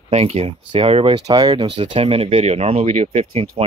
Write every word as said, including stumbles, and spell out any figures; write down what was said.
Thank you. See how everybody's tired? This is a ten minute video. Normally we do fifteen, twenty.